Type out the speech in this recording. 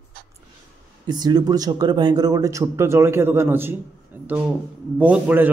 ଏ ଶିଳିପୁର ଛକରେ ଭାଇଙ୍କର ଗୋଟେ ଛୋଟ ଜଳଖିଆ ଦୋକାନ ଅଛି, ତ ବହୁତ ବଢ଼ିଆ।